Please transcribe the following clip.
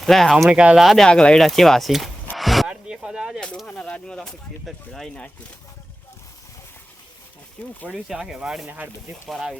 લે હમણાં કાલે આ દે આગળ એડા કેવા છે. વાડ દેખવા દે, ડોહાના રાજમાં તો આખું ખેતર ભેળાઈ નાખ્યું. કેવું પડ્યું છે આખે વાડ ને હાડ બધી ખોર આવી.